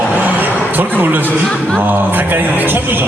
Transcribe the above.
저렇게 놀라시니? 아, 가까이.